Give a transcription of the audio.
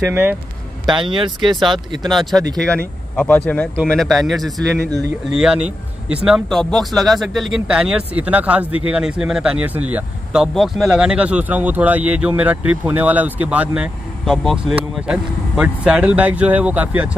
में पैनियर्स के साथ इतना अच्छा दिखेगा नहीं अपाचे में, तो मैंने पैनियर्स इसलिए लिया नहीं। इसमें हम टॉप बॉक्स लगा सकते हैं लेकिन पैनियर्स इतना खास दिखेगा नहीं, इसलिए मैंने पैनियर्स नहीं लिया। टॉप बॉक्स में लगाने का सोच रहा हूँ, वो थोड़ा ये जो मेरा ट्रिप होने वाला है उसके बाद मैं टॉप बॉक्स ले लूँगा शायद। But saddle bag जो है वो काफ़ी अच्छा।